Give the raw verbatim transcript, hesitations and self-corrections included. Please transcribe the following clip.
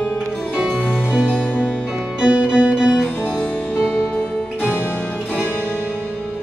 (no speech)